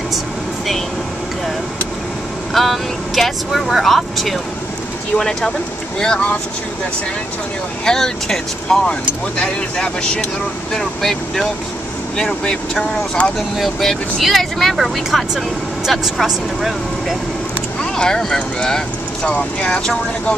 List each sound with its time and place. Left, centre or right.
2.5 s speech: centre
5.9 s speech: centre
7.8 s speech: centre
10.7 s speech: centre
13.6 s speech: centre
17.9 s speech: centre